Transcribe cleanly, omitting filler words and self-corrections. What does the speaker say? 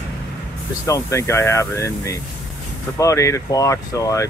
Just don't think I have it in me. It's about 8 o'clock, so I